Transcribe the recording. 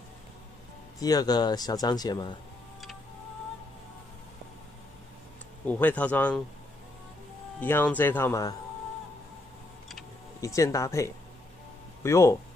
第二个小章节吗？舞会套装一样用这一套吗？一件搭配。哎呦！